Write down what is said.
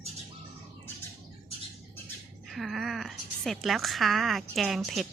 ค่ะ เสร็จแล้วค่ะ แกงเผ็ด